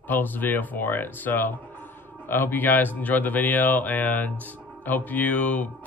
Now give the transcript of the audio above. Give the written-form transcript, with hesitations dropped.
post a video for it. So I hope you guys enjoyed the video, and I hope you